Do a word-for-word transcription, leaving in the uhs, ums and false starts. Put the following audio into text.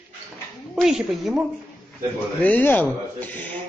Πού είσαι, παιδί μου; Μπράβο.